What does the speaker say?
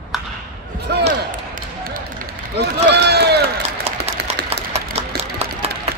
그렇지!